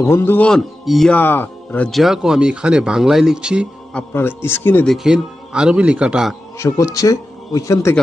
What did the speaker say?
বন্ধুগণ, ইয়া রাজ্জাকু আমি এখানে বাংলায় লিখছি, আপনারা স্ক্রিনে দেখেন আরবি লেখাটা শো করছে, ওইখান থেকে।